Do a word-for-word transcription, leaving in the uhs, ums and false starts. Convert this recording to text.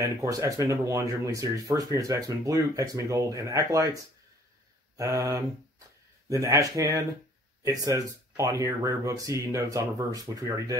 And of course, X-Men number one, Jim Lee series, first appearance of X-Men Blue, X-Men Gold, and the Acolytes. Um, then the Ashcan, it says on here, rare book, see notes on reverse, which we already did.